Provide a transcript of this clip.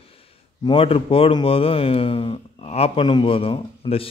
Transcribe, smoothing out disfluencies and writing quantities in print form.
Motor போடும்போதும் of பண்ணும்போதும் அந்த.